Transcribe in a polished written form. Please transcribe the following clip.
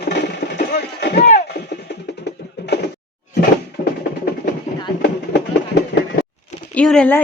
ಇವರೆಲ್ಲ.